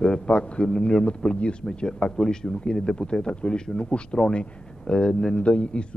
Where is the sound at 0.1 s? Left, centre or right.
Left.